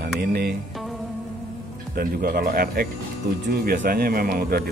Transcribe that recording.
Ini dan juga kalau RX 7 biasanya memang udah.